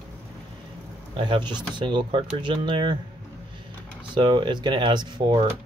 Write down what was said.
I have just a single cartridge in there. So it's going to ask for